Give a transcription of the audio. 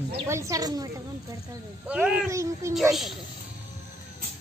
పోలీసారు నోట పెడతాడు. ఇంకో.